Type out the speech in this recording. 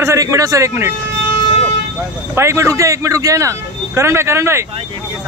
Sir एक minute, sir एक minute भाई, एक मिनट रुक जाए, एक मिनट रुक जाए ना। करण भाई, करण भाई।